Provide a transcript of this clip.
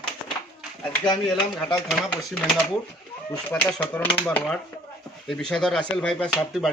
আজকে আমি এলাম ঘাটাল থানা, পশ্চিম মেদিনীপুর, পুষ্পাতা 17 নম্বর ওয়ার্ড। এই বিষধর রাসেল ভাইপার সাপটি।